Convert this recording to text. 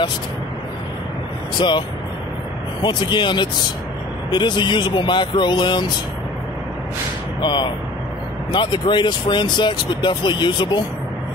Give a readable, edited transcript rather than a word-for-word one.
So once again, it is a usable macro lens. Not the greatest for insects, but definitely usable.